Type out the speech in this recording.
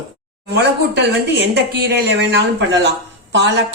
மிளகூட்டல் வந்து எந்த கீரையில வேணாலும் பண்ணலாம். பாலக்.